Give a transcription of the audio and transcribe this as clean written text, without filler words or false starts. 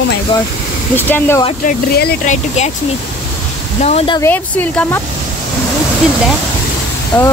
Oh my god, this time the water really tried to catch me. Now the waves will come up. Still there.